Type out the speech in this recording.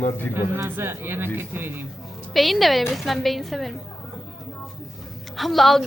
Bunlar dil bak. Naz'a yemek getireyim. Beyin de verebilirsin. Ben beyin severim. Abla al.